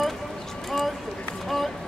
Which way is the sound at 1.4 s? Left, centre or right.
Centre.